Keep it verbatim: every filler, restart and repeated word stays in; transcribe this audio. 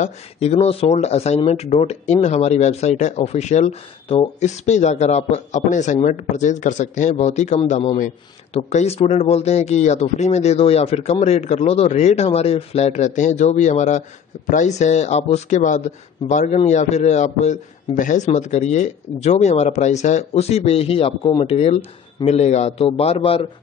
IGNOU sold assignment dot in हमारी website है official, तो इस पे जाकर आप अपने असाइनमेंट परचेज कर सकते हैं बहुत ही कम दामों में। तो कई स्टूडेंट बोलते हैं कि या तो फ्री में दे दो या फिर कम रेट कर लो, तो रेट हमारे फ्लैट रहते हैं। जो भी हमारा प्राइस है आप उसके बाद बार्गन या फिर आप बहस मत करिए, जो भी हमारा प्राइस है उसी पे ही आपको मटेरियल मिलेगा। तो बार बार।